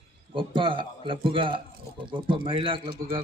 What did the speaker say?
గొప్ప క్లబ్గా, ఒక గొప్ప మహిళా క్లబ్గా.